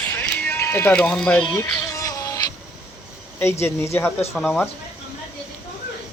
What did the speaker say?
এটা রোহন ভাইয়ের গিফট। এই যে নিজে হাতে সোনামার।